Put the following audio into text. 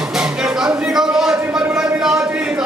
Kanchi Kamakshi Madurai Meenakshi.